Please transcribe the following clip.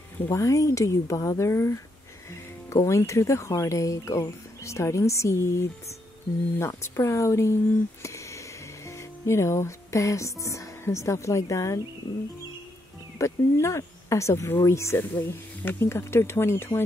Why do you bother going through the heartache of starting seeds, not sprouting, you know, pests and stuff like that? But not as of recently. I think after 2020.